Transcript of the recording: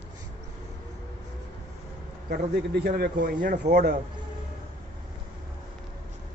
Cutter the condition ویکھو، engine Ford.